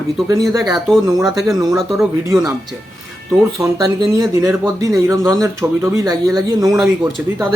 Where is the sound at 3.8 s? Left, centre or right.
Centre.